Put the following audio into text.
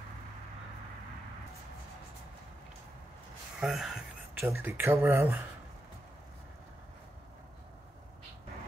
All right, I'm gonna gently cover them.